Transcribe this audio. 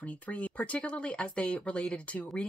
23, particularly as they related to reading.